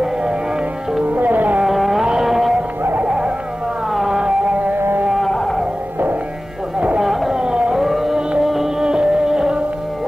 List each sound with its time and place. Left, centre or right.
0.0 s music: centre
1.1 s music: right
1.6 s carnatic music: centre
2.0 s music: centre
2.8 s music: right
3.1 s dog: centre
3.9 s music: centre
4.2 s music: centre
4.7 s a sound: right
5.2 s music: centre
7.0 s a sound: centre
7.7 s a sound: centre
8.4 s music: centre